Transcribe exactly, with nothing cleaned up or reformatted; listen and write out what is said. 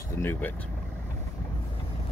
The new bit.